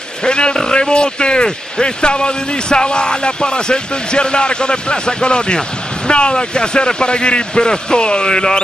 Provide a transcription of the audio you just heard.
En el rebote estaba Didi Zavala para sentenciar el arco de Plaza Colonia. Nada que hacer para Guirín, pero es todo de la